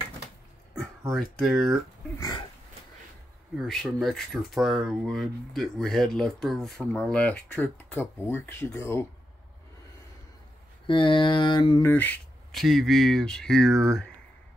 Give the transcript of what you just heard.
Right there, there's some extra firewood that we had left over from our last trip a couple weeks ago. And this TV is here.